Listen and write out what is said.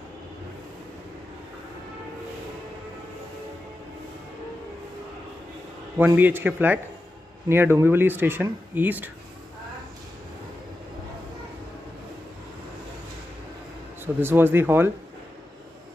1 BHK flat near Dombivli station east. So this was the hall.